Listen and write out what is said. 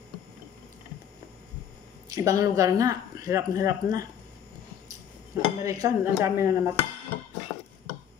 Ibang lugar nga, hirap na hirap na. Ang Amerika, ang dami na namatay.